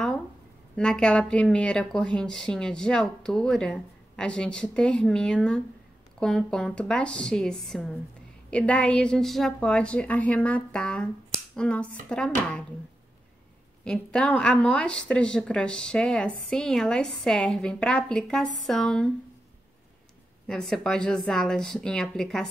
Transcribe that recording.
Naquela primeira correntinha de altura, a gente termina com um ponto baixíssimo. E daí a gente já pode arrematar o nosso trabalho. Então, amostras de crochê, assim, elas servem para aplicação, né? Você pode usá-las em aplicação.